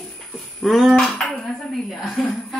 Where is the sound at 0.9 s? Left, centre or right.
Centre.